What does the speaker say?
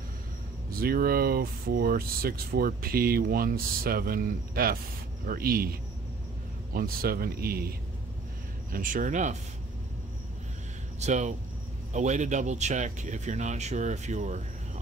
0464P17F or E, 17E. And sure enough. So a way to double check if you're not sure if your